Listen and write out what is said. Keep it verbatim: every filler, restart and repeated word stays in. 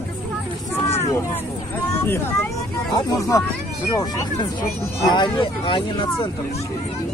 Нет. А можно, Сережа, а они, а они на центр ушли.